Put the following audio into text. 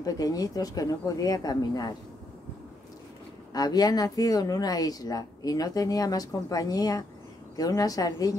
Pequeñitos que no podía caminar. Había nacido en una isla y no tenía más compañía que una sardiña.